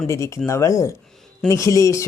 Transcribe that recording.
കൊണ്ടിരിക്കുന്നവൾ. നിഖിലേശ്വരി.